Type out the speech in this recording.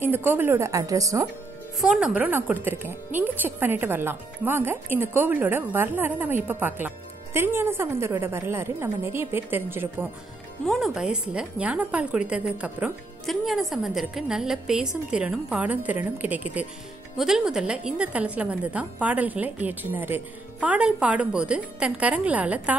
இந்த கோவிலோட அட்ரஸும் ஃபோன் நம்பரும் நான் கொடுத்துருக்கேன், நீங்க செக் பண்ணிட்டு வரலாம். வாங்க இந்த கோவிலோட வரலாறை நம்ம இப்ப பார்க்கலாம். திருஞான சம்பந்தரோட வரலாறு நம்ம நிறைய பேர் தெரிஞ்சிருப்போம். 3 வயசுல ஞானப்பால் குடித்ததுக்கு அப்புறம் திருஞான சம்பந்தருக்கு நல்ல பேசும் திறனும் பாடும் திறனும் கிடைக்குது. முதல் முதல்ல இந்த தலத்துல வந்துதான் பாடல்களை இயற்றினாரு. பாடல் பாடும்போது தன் கரங்களால